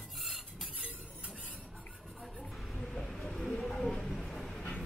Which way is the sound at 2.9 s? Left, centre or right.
Centre.